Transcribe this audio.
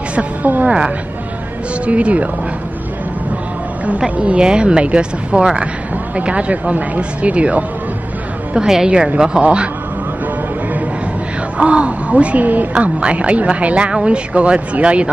Sephora Studio 咁得意嘅，唔係叫 Sephora，佢加咗個名 Studio，都係一樣個嗬。哦，好似啊，唔係，我以為係 lounge 嗰個字咯，原來。